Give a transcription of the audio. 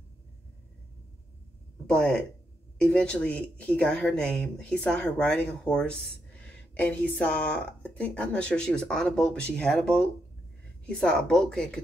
But eventually he got her name. He saw her riding a horse, and he saw, I think, I'm not sure if she was on a boat, but she had a boat. He saw a boat.